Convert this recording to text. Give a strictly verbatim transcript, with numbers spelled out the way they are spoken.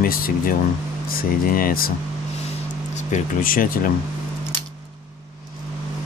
Месте, где он соединяется с переключателем.